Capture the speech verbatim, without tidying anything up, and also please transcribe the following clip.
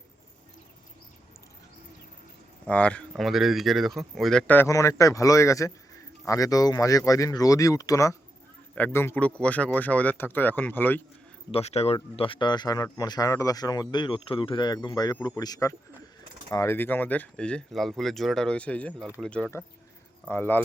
আর আমাদের এদিকে দেখো ওয়েদারটা এখন অনেকটাই ভালো হয়ে গেছে। আগে তো মাঝে কয়দিন রোদই উঠতো না, একদম পুরো কুয়াশা কুয়াশা ওয়েদার থাকতো। এখন ভালোই দশটা এগারো দশটা সাড়ে নটা মানে সাড়ে নটা দশটার মধ্যেই রোদ টোদ উঠে যায়, একদম বাইরে পুরো পরিষ্কার। আর এদিকে আমাদের এই যে লাল ফুলের জোড়াটা রয়েছে, এই যে লাল ফুলের জোড়াটা, আর লাল।